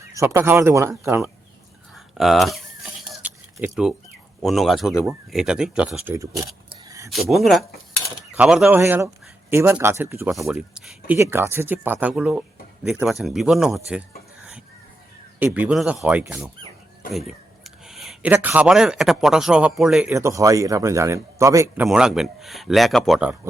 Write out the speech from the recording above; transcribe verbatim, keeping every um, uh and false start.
সবটা খাবার দেবো না, কারণ একটু অন্য গাছেও দেবো, এটাতেই যথেষ্ট এইটুকু। তো বন্ধুরা, খাবার দেওয়া হয়ে গেল। এবার গাছের কিছু কথা বলি। এই যে গাছের যে পাতাগুলো দেখতে পাচ্ছেন বিবর্ণ হচ্ছে, এই বিবর্ণতা হয় কেন? এই যে এটা খাবারের একটা পটাশের অভাব পড়লে এটা তো হয়, এটা আপনি জানেন। তবে এটা মনে রাখবেন, ল্যাক অফ water.